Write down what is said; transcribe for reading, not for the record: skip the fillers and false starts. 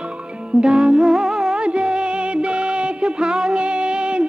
ডাঙৰে দেশ ভাঙে।